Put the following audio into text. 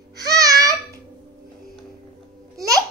Heart. Like.